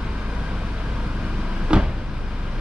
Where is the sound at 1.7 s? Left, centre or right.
Right.